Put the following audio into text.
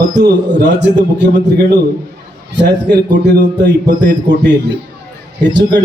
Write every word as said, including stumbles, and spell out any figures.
ಮತ್ತು ರಾಜ್ಯದ ಮುಖ್ಯಮಂತ್ರಿಗಳು ಶಾಸಕರಿಗೆ ಕೊಟ್ಟಿರುವಂಥ ಇಪ್ಪತ್ತೈದು ಕೋಟಿಯಲ್ಲಿ ಹೆಚ್ಚು ಕಡಿಮೆ.